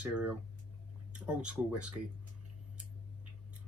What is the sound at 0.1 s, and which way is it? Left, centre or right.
Speech, centre.